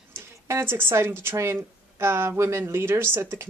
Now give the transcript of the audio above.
And it's exciting to train women leaders at the